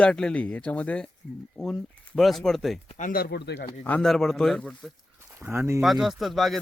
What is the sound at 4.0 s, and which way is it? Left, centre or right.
Speech, centre.